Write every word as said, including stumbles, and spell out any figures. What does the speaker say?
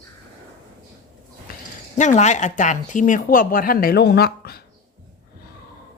ยังหลายอาจารย์ที่แม่ครัวบ่ท่านได้ลงเนาะ